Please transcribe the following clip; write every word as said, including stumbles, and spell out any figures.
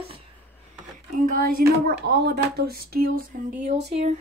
And guys, you know we're all about those steals and deals here.